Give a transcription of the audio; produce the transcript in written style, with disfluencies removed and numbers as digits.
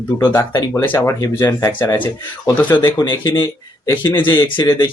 দুটো ডাক্তারই বলেছে আমার hip joint fracture আছে। অথচ দেখুন এখানে যে এক্স রে।